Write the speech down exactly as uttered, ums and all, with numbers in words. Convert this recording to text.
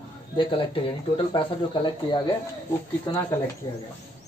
They collected, यानी total पैसा जो कलेक्ट किया गया वो कितना कलेक्ट किया गया।